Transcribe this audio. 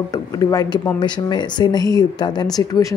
Divine के permission में से नहीं हिलता, then situation.